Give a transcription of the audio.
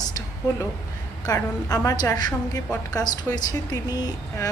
হলো, কারণ আমার যার সঙ্গে পডকাস্ট হয়েছে তিনি